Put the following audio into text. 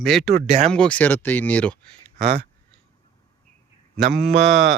ಮೆಟ್ಟೂರು ಡ್ಯಾಮ್ಗೆ ಹೋಗಿ ಸೇರುತ್ತೆ ಈ ನೀರು. ನಮ್ಮ.